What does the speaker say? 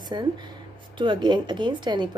To against any